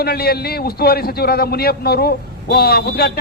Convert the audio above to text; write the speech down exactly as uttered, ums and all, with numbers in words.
ಹಳ್ಳಿಯಲ್ಲಿ ಉಸ್ತುವಾರಿ ಸಚಿವರಾದ ಮುನಿಯಪ್ಪನವರು ಆ, ಉದ್ಘಾಟನೆ.